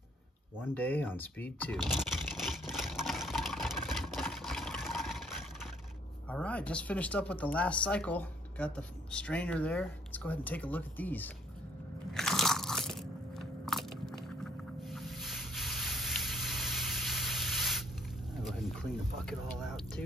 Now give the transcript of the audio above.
One day on speed 2. All right, just finished up with the last cycle. Got the strainer there. Let's go ahead and take a look at these. I'll go ahead and clean the bucket all out too.